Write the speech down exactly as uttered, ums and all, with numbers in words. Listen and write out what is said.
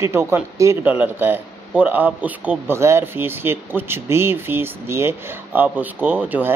Token एक dollar का है और आप उसको बग़ैर फ़ीस के, कुछ भी फ़ीस दिए आप उसको जो है।